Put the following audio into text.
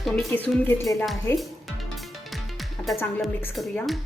तो मी किसून घेतलेला आहे. आता चांगलं मिक्स करूया.